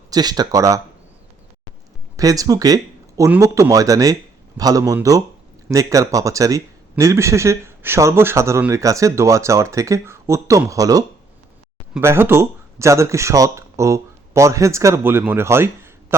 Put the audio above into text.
চেষ্টা করা। ফেসবুকে উন্মুক্ত ময়দানে ভালো মন্দ, নেককার পাপাচারী নির্বিশেষে সর্বসাধারণের কাছে দোয়া চাওয়ার থেকে উত্তম হল ব্যাহত যাদেরকে সৎ ও পরহেজগার বলে মনে হয়।